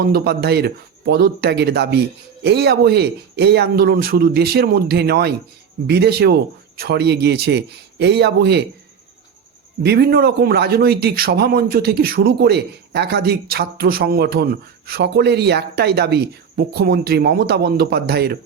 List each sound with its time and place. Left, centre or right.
0.0 s a man's voice: right
9.8 s a man's voice: right